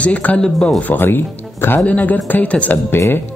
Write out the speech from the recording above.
ብዘይካ ልባዊ ፍቕሪ ካልእ ነገር ከይተጸበየ።